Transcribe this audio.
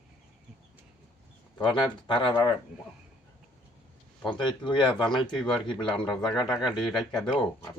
তখন তারা পঞ্চায়েত লইয়া জানাইতে আর কি বলে আমরা জায়গা টাকা দিয়ে রাখা দেও।